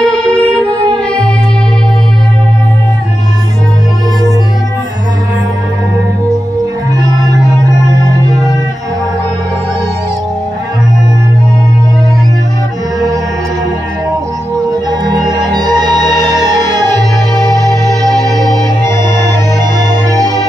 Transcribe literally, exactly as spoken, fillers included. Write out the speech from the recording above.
(no speech)